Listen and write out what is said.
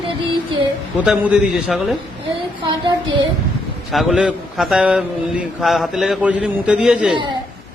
দিয়েছে। কোথায় মুতে দিয়েছে ছাগলে? এই খাতাতে। ছাগলে খাতায় হাতে লেখা করেছিলি, মুতে দিয়েছে? হ্যাঁ।